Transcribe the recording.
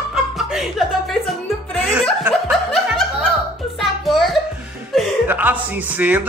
Já tô pensando no prêmio. O sabor. Assim sendo,